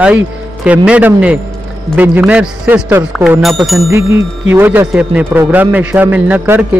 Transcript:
आई कि मैडम ने Benjamin sisters को नापसंदीदगी की वजह से अपने प्रोग्राम में शामिल न करके।